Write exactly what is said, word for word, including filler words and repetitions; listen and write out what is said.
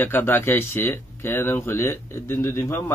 একা দাকে আইসে কেন হলে একদিন দুদিন।